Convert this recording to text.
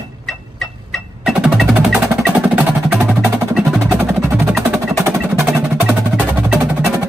(no speech)